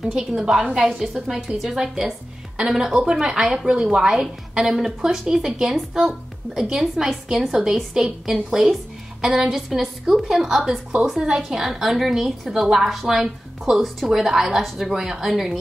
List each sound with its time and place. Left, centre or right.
0.1 s a woman's voice: centre